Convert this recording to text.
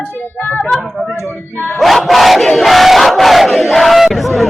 ಒಪ್ಪೋದಿಲ್ಲ, ಒಪ್ಪೋದಿಲ್ಲ.